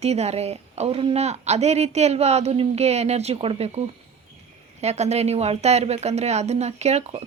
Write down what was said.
ಅತ್ತಿದ್ದಾರೆ ಅವ್ರನ್ನ ಅದೇ ರೀತಿ ಅಲ್ವಾ ಅದು ನಿಮಗೆ ಎನರ್ಜಿ ಕೊಡಬೇಕು. ಯಾಕಂದರೆ ನೀವು ಅಳ್ತಾ ಇರಬೇಕಂದ್ರೆ ಅದನ್ನು.